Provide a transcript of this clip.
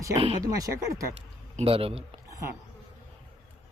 मधमाशा काढतात. बरोबर. हां.